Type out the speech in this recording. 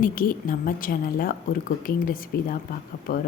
இன்றைக்கி நம்ம சேனலில் ஒரு குக்கிங் ரெசிபி தான் பார்க்க போகிறோம்.